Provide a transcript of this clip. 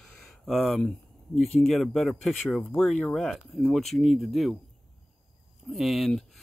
You can get a better picture of where you're at and what you need to do. And